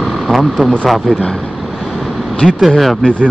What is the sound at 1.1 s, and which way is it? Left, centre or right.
Speech, centre.